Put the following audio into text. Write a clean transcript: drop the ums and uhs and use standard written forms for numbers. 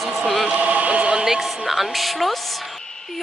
Suchen unseren nächsten Anschluss.